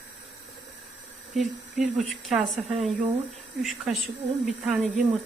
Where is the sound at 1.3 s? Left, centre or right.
Centre.